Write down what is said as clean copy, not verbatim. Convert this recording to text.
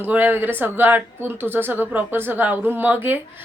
रांगोळ्या वगैरे सगळं आटपून तुझं सगळं प्रॉपर सगळं आवरून मग ये.